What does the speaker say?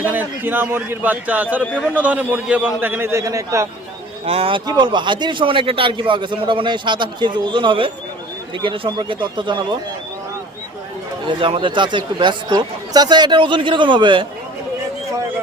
এখানে চীনা মুরগির বাচ্চা আছে, আর বিভিন্ন ধরনের মুরগি। এবং দেখেন এই যে এখানে একটা কি বলবো, হাতির সমান একটা টার্কি পাওয়া গেছে, মোটামুটি 7-8 কেজি ওজন হবে। দেখি এটা সম্পর্কে তথ্য জানাবো। এই যে আমাদের চাচা একটু ব্যস্ত। চাচা, এটার ওজন কিরকম হবে?